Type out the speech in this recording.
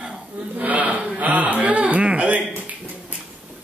I think.